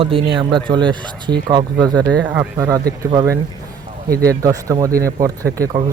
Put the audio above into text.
দিনে আমরা চলে এসেছি কক্সবাজারে। আপনারা দেখতে পাবেন ঈদের 10তম দিনের পর থেকে।